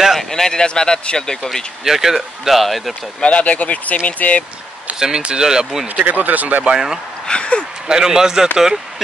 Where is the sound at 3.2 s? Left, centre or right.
Left.